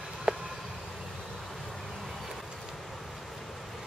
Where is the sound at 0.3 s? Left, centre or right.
Right.